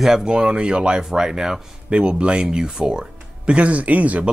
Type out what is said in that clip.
Have going on in your life right now, they will blame you for it because it's easier. But